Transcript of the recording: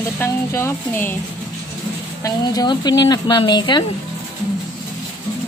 Bertanggungjawab ni. Tanggungjawab ini anak mami kan?